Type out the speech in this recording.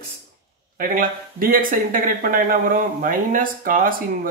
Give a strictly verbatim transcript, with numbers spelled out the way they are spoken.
ரைட்டுங்களா? டிஎக்ஸை இன்டகிரேட் பண்ணால் என்ன வரும்? Minus cos inverse.